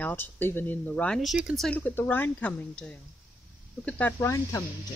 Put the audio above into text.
Out even in the rain. As you can see, look at the rain coming down. Look at that rain coming down.